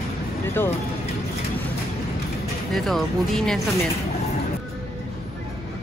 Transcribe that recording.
De todo. De todo, budines también.